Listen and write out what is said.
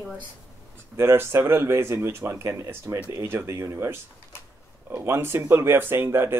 There are several ways in which one can estimate the age of the universe. One simple way of saying that